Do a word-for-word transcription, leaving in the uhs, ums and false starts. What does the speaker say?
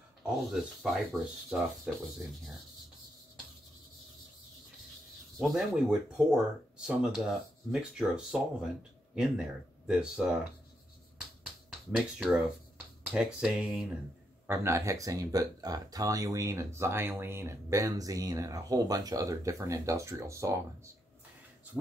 All this fibrous stuff that was in here. Well, then we would pour some of the mixture of solvent in there, this uh, mixture of hexane and, or not hexane, but uh, toluene and xylene and benzene and a whole bunch of other different industrial solvents. So